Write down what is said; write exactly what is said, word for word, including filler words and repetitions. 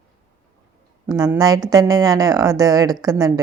നന്നായിട്ട് തന്നെ ഞാൻ അത് എടുക്കുന്നുണ്ട്.